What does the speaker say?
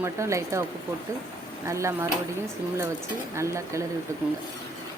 மட்டும் லைட்டாக உப்பு போட்டு நல்லா மறுபடியும் சிம்மில் வச்சு நல்லா கிளறி விட்டுக்குங்க.